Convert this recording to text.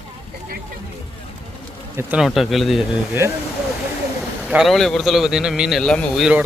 எத்தனை வட்டா கழுதி இருக்குது. கரவலையை பொறுத்தளவு பார்த்தீங்கன்னா மீன் எல்லாமே உயிரோட.